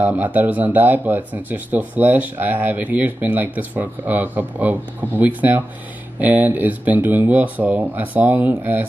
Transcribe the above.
I thought it was gonna die, but since there's still flesh, I have it here. It's been like this for a couple weeks now, and it's been doing well. So as long as